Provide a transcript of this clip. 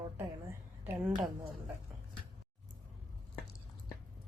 ഓട്ടയാണ്, രണ്ടെണ്ണം ഉണ്ട്.